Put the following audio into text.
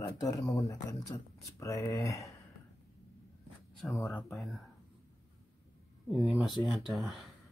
Menggunakan cat spray Samura Paint. Ini masih ada.